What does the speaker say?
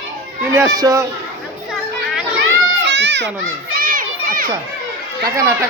কি নিয়ে আসছো? কিচ্ছু আনো নি। আচ্ছা, টাকা না, টাকা।